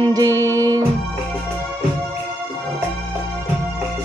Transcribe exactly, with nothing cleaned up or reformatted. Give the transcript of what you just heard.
நன்றி.